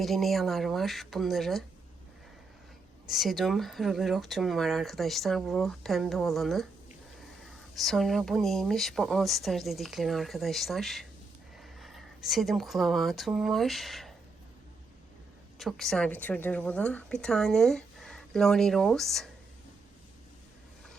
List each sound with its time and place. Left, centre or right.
0.0 s a woman's voice: centre
3.1 s a woman's voice: centre
7.8 s a woman's voice: centre
15.5 s a woman's voice: centre